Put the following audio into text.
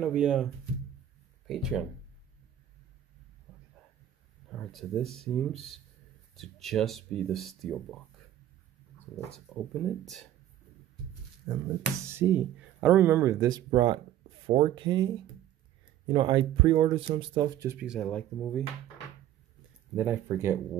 Via Patreon. Look at that. All right, so this seems to just be the steelbook. So let's open it and let's see. I don't remember if this brought 4K. You know, I pre-ordered some stuff just because I like the movie. And then I forget.